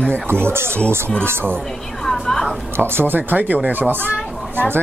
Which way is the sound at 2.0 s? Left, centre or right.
Centre.